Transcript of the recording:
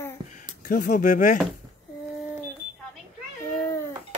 Careful, baby.